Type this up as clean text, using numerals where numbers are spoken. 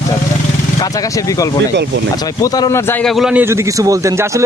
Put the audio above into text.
আচ্ছা, কাঁচা ঘাসের বিকল্প নেই। বিকল্প নেই। আচ্ছা ভাই, প্রতারণার জায়গাগুলো নিয়ে যদি কিছু বলতেন যে আসলে।